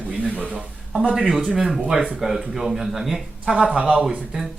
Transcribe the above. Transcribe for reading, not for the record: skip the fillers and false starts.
있는 거죠. 한마디로 요즘에는 뭐가 있을까요? 두려움 현상이 차가 다가오고 있을 땐.